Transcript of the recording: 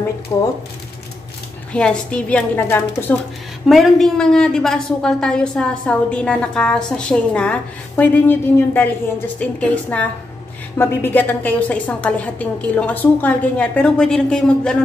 Ko. Ayan, stevia ang ginagamit ko. So, mayroon ding mga, di ba, asukal tayo sa Saudi na naka-sachet na. Pwede nyo din yung dalhin just in case na mabibigatan kayo sa isang kalahating kilong asukal, ganyan. Pero pwede rin kayo mag, ano,